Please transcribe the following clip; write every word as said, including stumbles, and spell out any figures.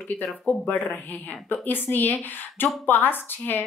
की तरफ को बढ़ रहे हैं। तो इसलिए जो पास्ट है।